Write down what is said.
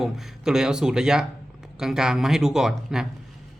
ผมก็เลยเอาสูตรระยะกลางๆมาให้ดูก่อนนะครับ